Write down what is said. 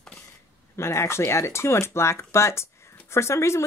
I might have actually added too much black, but for some reason